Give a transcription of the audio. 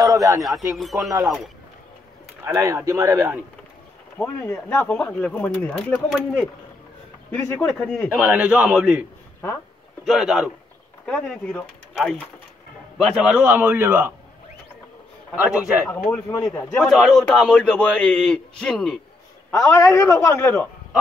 Yɔrɔ bɛ yan nin, a tɛ kɔnɔna la quoi. Ala ye a démarrer bɛ yan nin. Mobili in, ne y'a fɔ n ko anglais ko man di ne ye, anglais ko man di ne ye. Irisi ko de ka di ne ye. E ma la ne jɔn ka mobili ye? Han? Jɔn de ta don? Kɛlɛ tɛ nin tigi dɔn. Ayi. Ba Sabado ka mobili de don wa? A tigi cɛ. A ka mobili finmani tɛ. Ko Sabado bɛ taa mobili bɛɛ bɔ Chine de. A e bɛ ko anglais dɔn.